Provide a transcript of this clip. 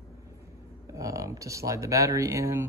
To slide the battery in.